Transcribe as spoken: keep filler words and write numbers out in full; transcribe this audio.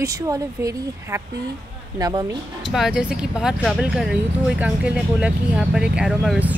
Wish you all a very happy Navami. जैसे कि बाहर ट्रैवल कर रही हूँ तो एक अंकल ने बोला कि यहाँ पर एक एरोमा।